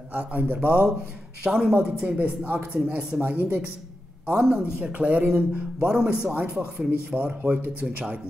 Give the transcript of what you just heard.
In der Wahl. Schauen wir mal die 10 besten Aktien im SMI-Index an und ich erkläre Ihnen, warum es so einfach für mich war, heute zu entscheiden.